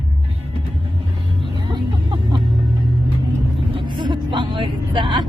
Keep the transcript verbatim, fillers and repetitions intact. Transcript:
สุดปังเลยจ้า